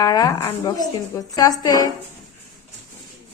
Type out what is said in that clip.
তারা আনবক্সিং করছে। আস্তে।